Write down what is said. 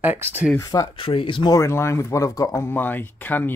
X2 Factory is more in line with what I've got on my Canyon.